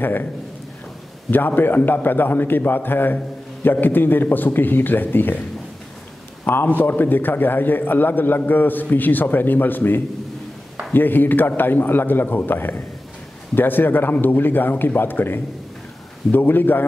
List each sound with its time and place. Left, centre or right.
0.0 s a man's voice: left
1.3 s a man's voice: left
6.4 s a man's voice: left